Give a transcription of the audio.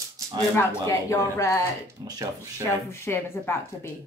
You're about to get your shelf of shame. Shelf of shame is about to be.